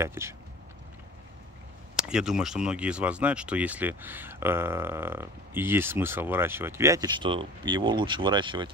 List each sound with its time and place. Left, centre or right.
0.0 s speech: centre
2.0 s speech: centre